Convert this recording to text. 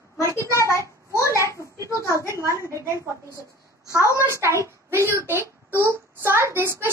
Multiply by 4,52,146. How much time will you take to solve this question?